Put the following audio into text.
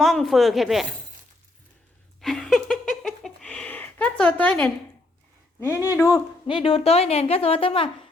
Mong phở khe pe. Ka cho toi nen. Ni du, ni du toi nen ka cho toi ma.